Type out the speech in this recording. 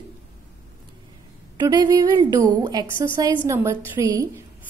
Today we will do exercise number 3.